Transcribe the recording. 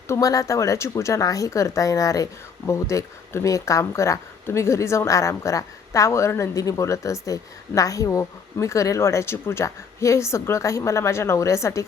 तुम्हाला आता वडाची पूजा नाही करता येणार आहे बहुतेक. तुम्ही एक काम करा, तुम्ही घरी जाऊन आराम करा. त्यावर नंदिनी बोलत असते, नाही हो, मी करेल वडाची पूजा. हे सगळं काही मला माझ्या नवऱ्यासाठी.